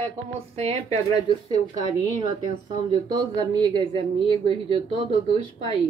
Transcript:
Como sempre, agradecer o carinho, a atenção de todas as amigas e amigos de todos os países.